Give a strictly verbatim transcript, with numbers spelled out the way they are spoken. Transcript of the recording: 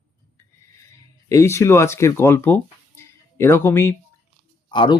এই ছিল আজকের গল্প। এরকমই আরও।